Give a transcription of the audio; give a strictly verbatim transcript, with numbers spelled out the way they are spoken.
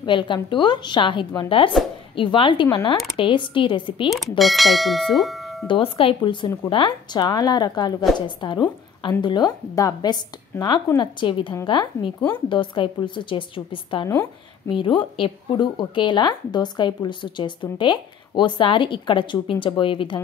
Welcome to Shahid Wonders. ఇవాల్టి మన tasty recipe దోసకాయ పులుసు. దోసకాయ పులుసును కూడా చాలా రకాలుగా చేస్తారు. అందులో the best నాకు నచ్చే విధంగా మీకు దోసకాయ పులుసు చేసి చూపిస్తాను. మీరు ఎప్పుడు ఒకేలా దోసకాయ పులుసు చేస్తుంటే ఓసారి ఇక్కడ చూపించబోయే విధంగా.